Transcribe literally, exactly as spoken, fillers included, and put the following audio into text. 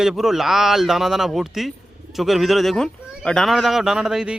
পুরো লাল দানা দানা ভর্তি চোখের ভিতরে দেখুন। আর ডানাটা দেখাও, ডানাটা দেখি।